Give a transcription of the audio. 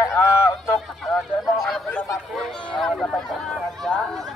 Untuk demo alat pemadam api sampai sini saja.